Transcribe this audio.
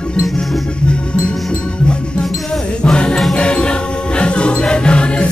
Wana Kenya, na tupendane.